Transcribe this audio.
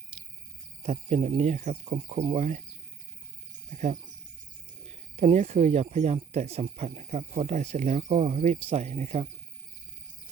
ตัดเป็นแบบนี้ครับคมๆไว้ นะครับ ตอนนี้คืออย่าพยายามแตะสัมผัสนะครับ พอได้เสร็จแล้วก็รีบใส่นะครับ